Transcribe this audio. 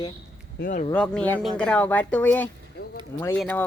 Vimal, વ્લોગની ending કરાવવા બાદ તો ભાઈ મળીએ નવા.